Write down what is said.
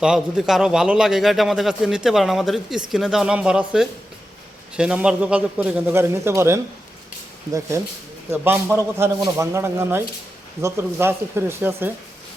তা যদি কারো ভালো লাগে গাড়িটা আমাদের কাছ থেকে নিতে পারেন। আমাদের স্ক্রিনে দেওয়া নাম্বার আছে, সেই নাম্বার যোগাযোগ করে কিন্তু গাড়ি নিতে পারেন। দেখেন বাম্পারও কোথায় কোনো ভাঙ্গা টাঙ্গা নাই, যতটুকু যা আছে ফ্রেশ আছে।